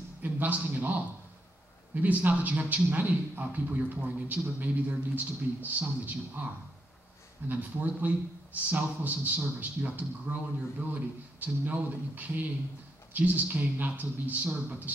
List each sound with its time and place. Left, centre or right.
0.2 s a man's voice: right